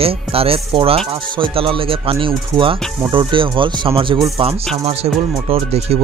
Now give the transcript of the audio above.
তাৰে পৰা 5-6 তালালৈকে পানী উঠোৱা মটৰটোৱে হ'ল ছাবমাৰ্চিবল পাম্প। ছাবমাৰ্চিবল মটৰ দেখিব।